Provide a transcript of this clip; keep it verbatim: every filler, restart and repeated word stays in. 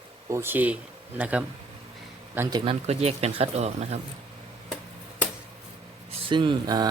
โอเคนะครับ หลังจากนั้นก็แยกแผ่นคลัตช์ออกนะครับ ซึ่ง